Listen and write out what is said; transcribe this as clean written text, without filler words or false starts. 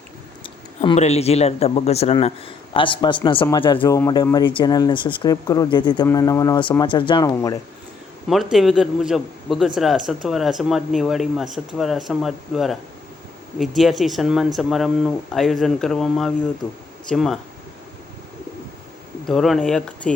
અમરેલી જિલ્લા તથા બગસરાના આસપાસના સમાચાર જોવા માટે અમારી ચેનલને સબસ્ક્રાઈબ કરો, જેથી તમને નવા નવા સમાચાર જાણવા મળે. મળતી વિગત મુજબ, બગસરા સથવારા સમાજની વાડીમાં સથવારા સમાજ દ્વારા વિદ્યાર્થી સન્માન સમારંભનું આયોજન કરવામાં આવ્યું હતું, જેમાં ધોરણ 1થી.